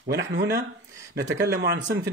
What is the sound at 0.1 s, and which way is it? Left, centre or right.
A man's voice, right.